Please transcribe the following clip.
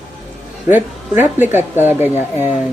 Replica talaga niya and